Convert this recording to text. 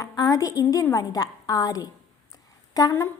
ആദ്യ ഇന്ത്യൻ വനിത ആര്? കർണം.